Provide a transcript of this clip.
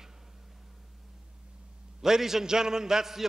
Ladies and gentlemen, that's the